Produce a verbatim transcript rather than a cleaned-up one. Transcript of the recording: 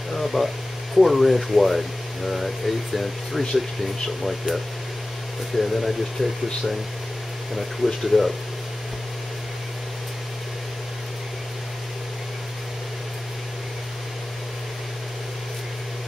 Uh, about quarter inch wide, all right, eighth inch, three sixteenths, something like that. Okay, and then I just take this thing and I twist it up.